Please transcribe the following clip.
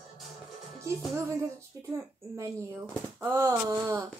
It keeps moving because it's between menu. Oh.